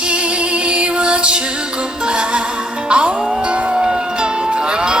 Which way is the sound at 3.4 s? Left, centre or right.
Right.